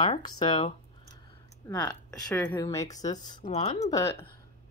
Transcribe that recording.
So not sure who makes this one, but.